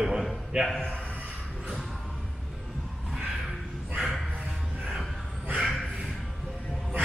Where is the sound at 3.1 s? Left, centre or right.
Centre.